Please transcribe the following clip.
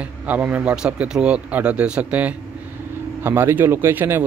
आप हमें व्हाट्सएप के थ्रू ऑर्डर दे सकते हैं। हमारी जो लोकेशन है वो।